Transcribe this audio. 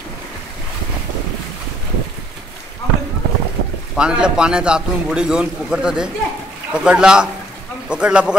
पाण्यातल्या पाण्यात आतून बुडी घेऊन पकडतात ते. पकडला पकडला पकडला.